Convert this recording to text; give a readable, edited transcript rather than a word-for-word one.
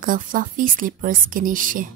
Laga fluffy slippers kinishe.